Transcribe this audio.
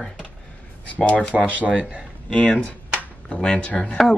Smaller flashlight and the lantern. Oh.